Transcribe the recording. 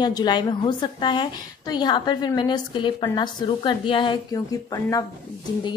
या जुलाई में हो सकता है। तो यहाँ पर फिर मैंने उसके लिए पढ़ना शुरू कर दिया है, क्योंकि पढ़ना ज़िंदगी।